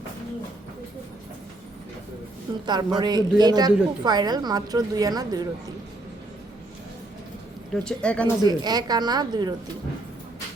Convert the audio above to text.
তারপরে মাত্র 2 আনা 2 এটা খুব রতি। ভাইরাল, মাত্র 2 আনা 2 রতি। এটা হচ্ছে 1 আনা 2 রতি। 1 আনা 2 রতি।